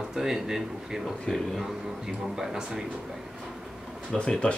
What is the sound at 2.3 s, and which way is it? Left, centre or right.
Speech, centre.